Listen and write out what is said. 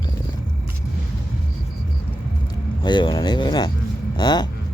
হয়ে যাবে না, নেই না? হ্যাঁ।